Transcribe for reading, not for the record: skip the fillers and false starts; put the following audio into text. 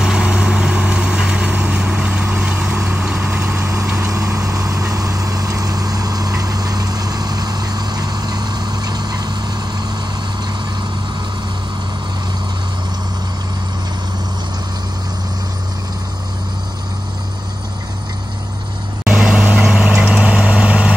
(no speech)